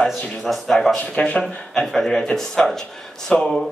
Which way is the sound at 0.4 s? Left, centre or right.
Centre.